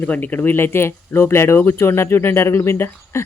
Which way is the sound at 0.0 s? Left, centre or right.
Left.